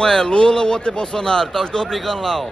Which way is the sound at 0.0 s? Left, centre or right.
Left.